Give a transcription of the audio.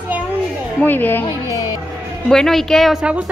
Se hunde. Muy bien. Muy bien. Bueno, ¿y qué? ¿Os ha gustado?